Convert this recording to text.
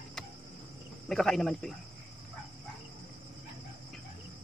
May kakain naman ito eh.